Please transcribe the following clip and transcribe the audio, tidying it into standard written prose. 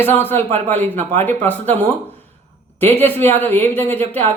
సంవత్సరాలు పరిపాలించిన పార్టీ ప్రస్తుతము తేజస్వి యాదవ్ ఏ విధంగా చెప్తే ఆ